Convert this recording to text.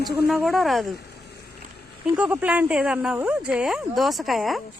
ఉంచుకున్నా కూడా రాదు. ఇంకొక ప్లాంట్ ఏదన్నావు జయ? దోసకాయ.